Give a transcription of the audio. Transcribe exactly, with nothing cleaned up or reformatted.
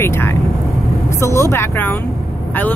Time. So a little background. I live